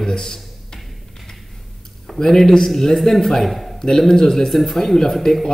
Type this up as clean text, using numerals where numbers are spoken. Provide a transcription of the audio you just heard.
This. When it is less than 5, the elements was less than 5, you will have to take all.